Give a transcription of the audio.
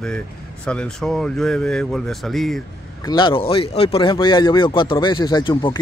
Sale el sol, llueve, vuelve a salir. Claro, hoy por ejemplo ya ha llovido 4 veces, ha hecho un poquito.